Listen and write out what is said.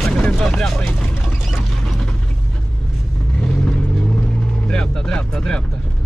Dacă trebuie să faci dreapta aici. Dreapta, dreapta, dreapta.